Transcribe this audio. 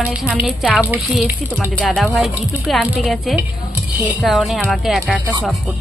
সামনে চা বসিয়ে এসেছি, তোমাদের দাদা ভাই জিতুকে আনতে গেছে, সেই কারণে আমাকে একা একা সব করতে।